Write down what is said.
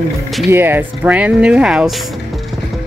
Yes, brand new house.